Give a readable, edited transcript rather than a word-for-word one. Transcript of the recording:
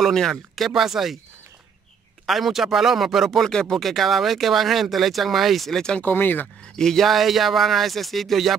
Colonial. ¿Qué pasa ahí? Hay muchas palomas, pero ¿por qué? Porque cada vez que van gente le echan maíz, le echan comida. Y ya ellas van a ese sitio ya.